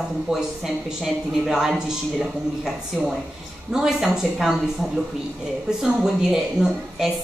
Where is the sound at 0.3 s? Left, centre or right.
Centre.